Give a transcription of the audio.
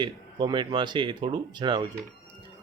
કોમેન્ટમાં છે એ થોડું જણાવજો.